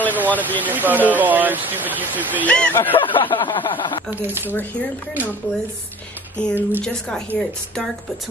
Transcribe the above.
Don't even want to be in your photo or your stupid YouTube video. Okay, so we're here in Pirenópolis, and we just got here. It's dark, but